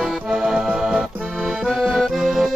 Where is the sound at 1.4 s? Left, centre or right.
Centre.